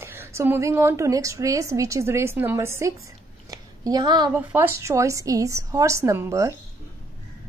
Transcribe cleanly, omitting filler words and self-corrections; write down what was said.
So moving on to next race, which is race number 6. यहाँ our first choice is horse number.